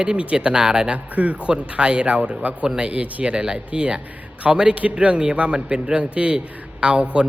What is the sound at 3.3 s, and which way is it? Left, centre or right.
A man's voice, right.